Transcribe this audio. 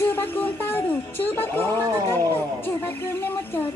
チューバくんタオル、チューバくんマグカップ、チューバくんメモ帳。